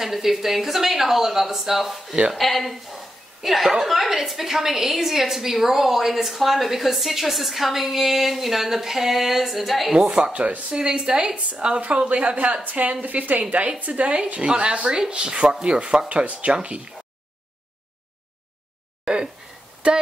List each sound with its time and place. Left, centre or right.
0.0 s a woman's voice: centre
9.9 s speech: right
10.8 s speech: centre
11.3 s a woman's voice: right
19.0 s a sound: centre
19.8 s speech: right